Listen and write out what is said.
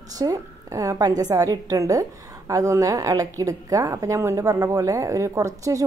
പഞ്ചസാര ഇട്ടിട്ടുണ്ട്. അതൊന്ന് ഇളക്കിയെടുക്കുക. അപ്പം ഞാൻ മുന്നേ പറഞ്ഞ പോലെ ഒരു കുറച്ച്.